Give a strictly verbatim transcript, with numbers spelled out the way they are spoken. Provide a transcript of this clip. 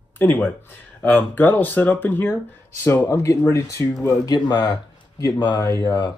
Anyway, um, got all set up in here, so I'm getting ready to uh, get my get my uh,